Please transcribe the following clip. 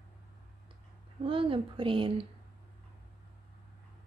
Along and put in.